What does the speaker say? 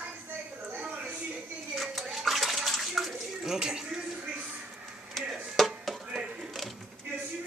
Okay.